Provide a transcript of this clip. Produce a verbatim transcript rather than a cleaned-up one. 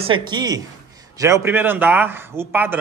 Esse aqui já é o primeiro andar, o padrão.